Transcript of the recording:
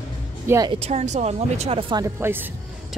Yeah, it turns on. Let me try to find a place to